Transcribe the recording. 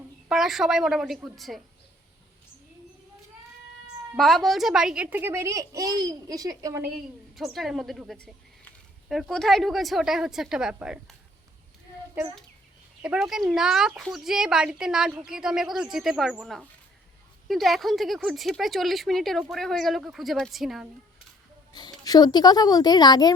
পাড়ার সবাই মোটামুটি খুঁজছে। বাবা বলছে বাড়ি গেট থেকে বেরিয়ে এই এসে মানে এই ঝোপঝাড়ের মধ্যে ঢুকেছে। এবার কোথায় ঢুকেছে ওটাই হচ্ছে একটা ব্যাপার। এবার ওকে না খুঁজে বাড়িতে না ঢুকিয়ে তো আমি আর কোথাও যেতে পারবো না। কিন্তু এখন থেকে খুঁজছি, প্রায় 40 মিনিটের ওপরে হয়ে গেল, ওকে খুঁজে পাচ্ছি না আমি। সত্যি কথা বলতে রাগের।